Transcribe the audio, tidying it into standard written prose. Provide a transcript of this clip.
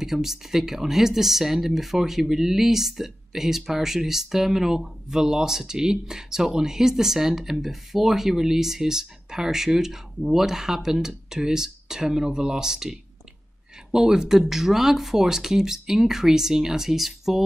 Becomes thicker. On his descent and before he released his parachute, his terminal velocity. So on his descent and before he released his parachute, what happened to his terminal velocity? Well, if the drag force keeps increasing as he's